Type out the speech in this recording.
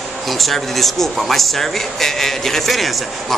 Não serve de desculpa, mas serve de referência. Nós